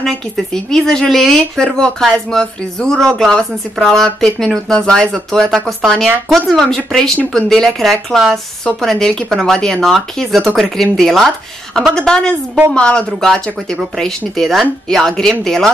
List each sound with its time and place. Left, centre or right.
0.7 s speech: centre
13.2 s speech: centre